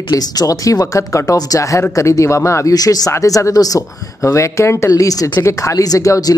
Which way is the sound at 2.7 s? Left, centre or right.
Left.